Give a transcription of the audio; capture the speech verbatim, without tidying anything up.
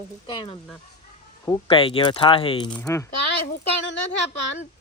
હુકાણું જ નથી. હુકાઈ ગયો થાહે નહીં હું. કાંઈ હુકાણું નથી, આ પાન.